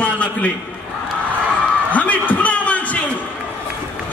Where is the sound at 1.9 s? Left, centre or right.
Left.